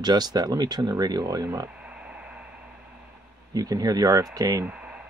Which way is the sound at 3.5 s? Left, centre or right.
Right.